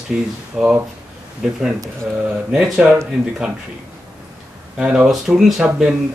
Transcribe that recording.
Of different nature in the country. And our students have been